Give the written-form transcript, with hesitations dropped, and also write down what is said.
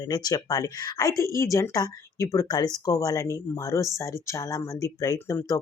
చెప్పాలి. అయితే ఈ జంట ఇప్పుడు కలుసుకోవాలని మరోసారి చాలామంది ప్రయత్నంతో.